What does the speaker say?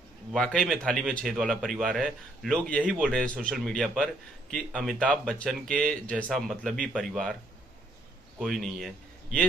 वाकई में थाली में छेद वाला परिवार है। लोग यही बोल रहे हैं सोशल मीडिया पर कि अमिताभ बच्चन के जैसा मतलबी परिवार कोई नहीं है। ये।